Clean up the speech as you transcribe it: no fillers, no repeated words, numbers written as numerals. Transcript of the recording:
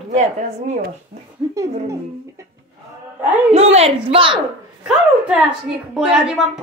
Nie, teraz Miłosz. Drugi. Numer 2. Karol teraz niech, bo ja nie mam.